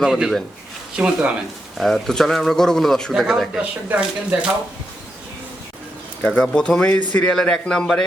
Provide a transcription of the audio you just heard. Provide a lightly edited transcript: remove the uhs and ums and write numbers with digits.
দামে দিবেন? সীমিত দামে। তো চলেন আমরা গরুগুলো দর্শকদেরকে দেখাই। দর্শকদের আঙ্কেল দেখাও। কাকা, প্রথমেই সিরিয়ালের 1 নম্বরে।